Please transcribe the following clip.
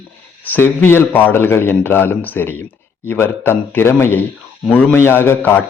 செவ்வியல் பாடல்கள் என்றாலும் சரி, இவர் தன் திறமையை முழுமையாக.